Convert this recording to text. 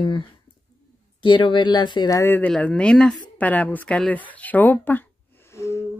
Quiero ver las edades de las nenas para buscarles ropa.